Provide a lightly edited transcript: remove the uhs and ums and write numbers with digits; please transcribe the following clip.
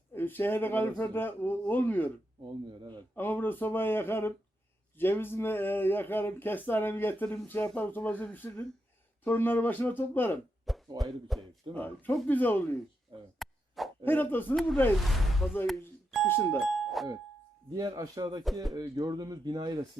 Şehirde kaloriferde olmuyor. Olmuyor, evet. Ama burada sobayı yakarım. Cevizimi yakarım, kestanemi getiririm, şey yaparım, sobası pişiririm. Torunları başıma toplarım. O ayrı bir keyif, değil mi? Ha, çok güzel oluyor. Evet. Her haftasını buradayız. Pazar kışında. Evet. Diğer aşağıdaki gördüğümüz binayı da